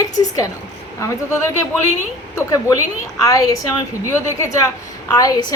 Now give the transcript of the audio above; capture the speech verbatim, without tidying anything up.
দেখছিস কেন? আমি তো তোদেরকে বলিনি, তোকে বলিনি আয় এসে আমার ভিডিও দেখে যা, আয় এসে।